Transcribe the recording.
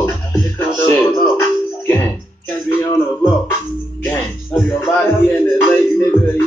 Shit. Gang. Catch me on the floor. Gang. Love your body in the lake, nigga.